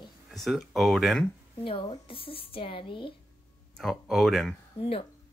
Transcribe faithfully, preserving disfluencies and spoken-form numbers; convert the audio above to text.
This is Odin. No, this is Daddy. Oh, Odin. No.